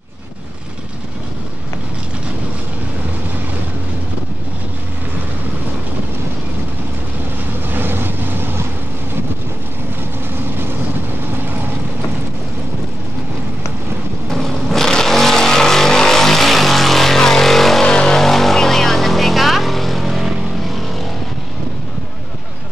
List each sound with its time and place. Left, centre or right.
7.7 s vehicle: right
11.3 s vehicle: right
14.3 s vehicle: centre